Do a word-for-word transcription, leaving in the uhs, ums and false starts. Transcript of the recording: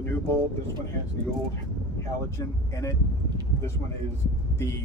New bulb. This one has the old halogen in it. This one is the